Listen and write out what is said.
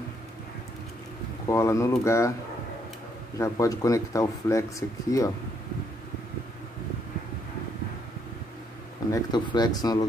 Cola no lugar. Já pode conectar o flex aqui, ó. Conecta o flex no lugar.